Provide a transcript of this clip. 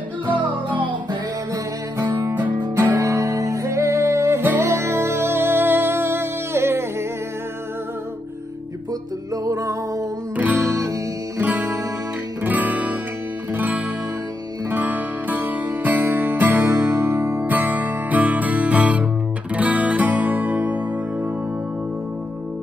The load off, Annie. You put the load on me.